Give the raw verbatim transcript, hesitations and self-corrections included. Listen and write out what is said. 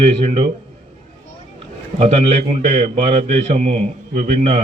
చేసిండు. అతను లేకుంటే భారతదేశము విభిన్న.